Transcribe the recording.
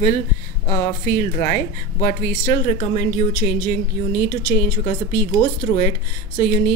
Will feel dry, but we still recommend you changing. You need to change because the pee goes through it, so you need.